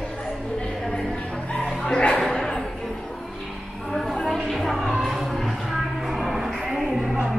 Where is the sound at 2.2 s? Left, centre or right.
Centre.